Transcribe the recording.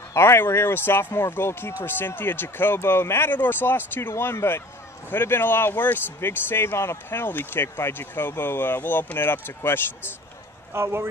All right, we're here with sophomore goalkeeper Cynthia Jacobo. Matadors lost 2-1, but could have been a lot worse. Big save on a penalty kick by Jacobo. We'll open it up to questions. What were